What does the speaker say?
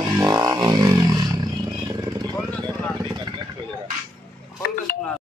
खोल के सुना।